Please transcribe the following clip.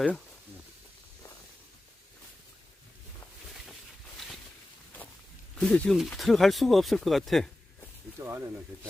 근데 지금 들어갈 수가 없을 것 같아. 이쪽 안에는 괜찮아.